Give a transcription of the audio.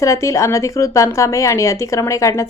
परिसरातील अनधिकृत बांधकामे आणि अतिक्रमणे काढण्याचे.